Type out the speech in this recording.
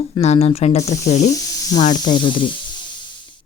ನಾನು ನನ್ನ ಫ್ರೆಂಡ್ ಹತ್ರ ಕೇಳಿ ಮಾಡ್ತಾ ಇರೋದ್ರಿ.